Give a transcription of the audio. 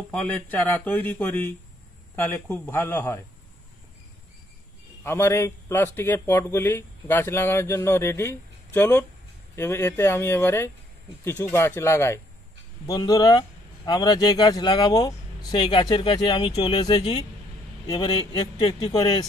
ফলের চারা তৈরি করি তাহলে খুব ভালো হয়। আমার এই প্লাস্টিকের পটগুলি গাছ লাগানোর জন্য রেডি। চলুন এতে আমি এবারে কিছু গাছ লাগাই। বন্ধুরা, আমরা যে গাছ লাগাবো সেই গাছের কাছে আমি চলে এসেছি। এবারে একটি একটি করে।